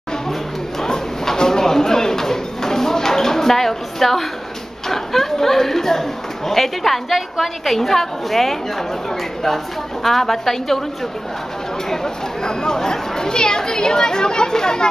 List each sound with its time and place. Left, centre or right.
0.3 s a sound: centre
4.8 s a woman's voice: centre
11.9 s speech: left